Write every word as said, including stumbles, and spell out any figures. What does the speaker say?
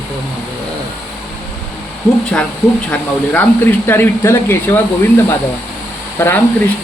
खूप छान, खूप छान माऊली. रामकृष्ण हरी विठ्ठल केशवा गोविंद माधवा. रामकृष्ण.